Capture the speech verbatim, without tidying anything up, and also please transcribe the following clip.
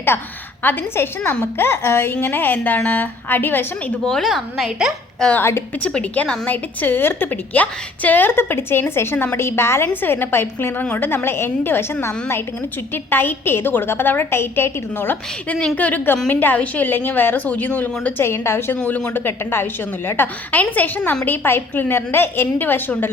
കേട്ടോ. അതിനുശേഷം നമുക്ക് ഇങ്ങനെ എന്താണ് അടിവശം ഇതുപോലെ നന്നായിട്ട് അടുപ്പിച്ച് പിടിക്കുക, നന്നായിട്ട് ചേർത്ത് പിടിക്കുക. ചേർത്ത് പിടിച്ചതിന് ശേഷം നമ്മുടെ ഈ ബാലൻസ് വരുന്ന പൈപ്പ് ക്ലീനറും കൊണ്ട് നമ്മൾ എൻഡ് വശം നന്നായിട്ട് ഇങ്ങനെ ചുറ്റി ടൈറ്റ് ചെയ്ത് കൊടുക്കുക. അപ്പോൾ അതവിടെ ടൈറ്റായിട്ട് ഇരുന്നോളും. ഇത് നിങ്ങൾക്ക് ഒരു ഗമ്മിന്റെ ആവശ്യമില്ലെങ്കിൽ വേറെ സൂചി നൂലും കൊണ്ട് ചെയ്യേണ്ട ആവശ്യം, നൂലും കൊണ്ട് കെട്ടേണ്ട ആവശ്യമൊന്നുമില്ല കേട്ടോ. അതിന് ശേഷം നമ്മുടെ ഈ പൈപ്പ് ക്ലീനറിന്റെ എൻഡ് വശം ഉണ്ടല്ലോ.